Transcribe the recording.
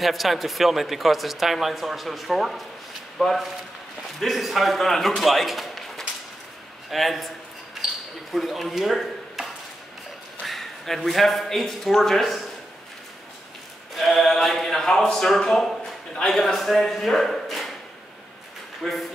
Have time to film it because the timelines are so short, but this is how it's gonna look like. And we put it on here, and we have 8 torches, like in a half circle, and I'm gonna stand here with